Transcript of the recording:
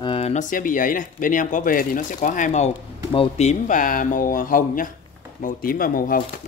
Nó sẽ bị ấy này. Bên em có về thì nó sẽ có hai màu, màu tím và màu hồng nhá. Màu tím và màu hồng.